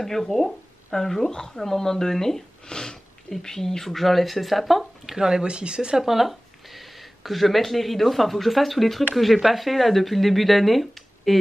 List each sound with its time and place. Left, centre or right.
0.0 s speech: centre
5.2 s speech: right
6.0 s speech: centre